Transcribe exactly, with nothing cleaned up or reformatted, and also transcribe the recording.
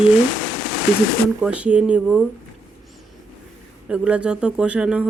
দিয়ে কিছুক্ষণ কষিয়ে নেব। এগুলো যত কষানো।